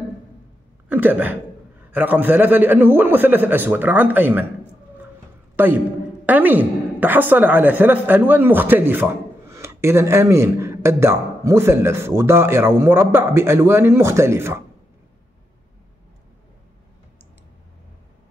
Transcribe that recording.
انتبه، رقم 3 لأنه هو المثلث الأسود راه عند أيمن. طيب أمين تحصل على 3 ألوان مختلفة، إذا أمين أدى مثلث ودائرة ومربع بألوان مختلفة.